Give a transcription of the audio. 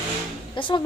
Tapos wag.